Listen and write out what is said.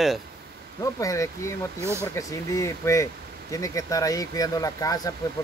No, pues aquí motivo porque Cindy, pues, tiene que estar ahí cuidando la casa, pues.